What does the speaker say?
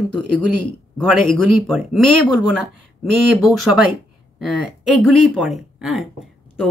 কিন্তু এগুলি ঘরে এগুলিই পরে, মেয়ে বলবো না, মেয়ে বউ সবাই এগুলিই পরে। হ্যাঁ, তো।